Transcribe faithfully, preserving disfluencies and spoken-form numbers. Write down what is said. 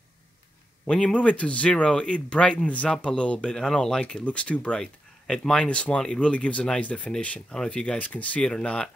When you move it to zero, it brightens up a little bit, and I don't like it. It looks too bright. At minus one, it really gives a nice definition. I don't know if you guys can see it or not.